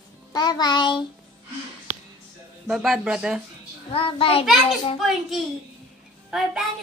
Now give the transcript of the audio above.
Bye bye. Bye bye, brother. Bye bye, My back is pointy. My back.